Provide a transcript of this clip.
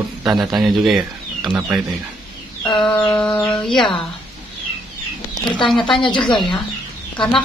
Tanda tanya juga ya, kenapa itu ya? Ya, bertanya-tanya juga ya, karena.